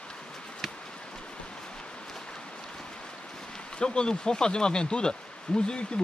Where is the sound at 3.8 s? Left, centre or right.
Left.